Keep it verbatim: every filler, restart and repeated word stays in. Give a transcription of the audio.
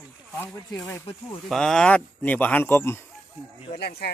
ของเพิ่นซื้อไว้เพิ่นทู่ ปาดนี่บ่หันกบ เปิดร้านค้า